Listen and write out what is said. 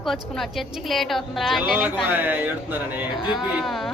వచ్చుకున్నాడు, చర్చికి లేట్ అవుతుందిరా అంటే. ఏడుతున్నారని చూపి.